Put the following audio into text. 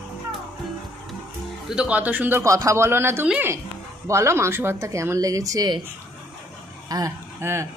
তুই তো কত সুন্দর কথা বলো না তুমি, বলো মাংস ভাতটা কেমন লেগেছে? হ্যাঁ হ্যাঁ।